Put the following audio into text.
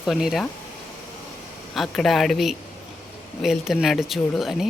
కొనిరా, అక్కడ అడవి వెళ్తున్నాడు చూడు అని.